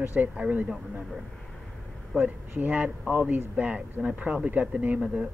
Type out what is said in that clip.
Interstate, I really don't remember. But she had all these bags, and I probably got the name of the